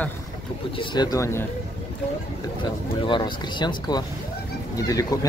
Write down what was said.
По пути следования это бульвар Воскресенского, недалеко.